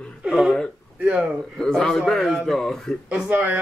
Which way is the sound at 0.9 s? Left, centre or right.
Centre.